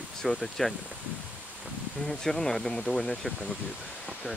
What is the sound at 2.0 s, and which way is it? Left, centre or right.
Speech, centre.